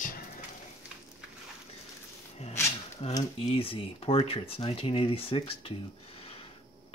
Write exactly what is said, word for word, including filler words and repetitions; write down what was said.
Yeah, Uneasy Portraits, nineteen eighty-six to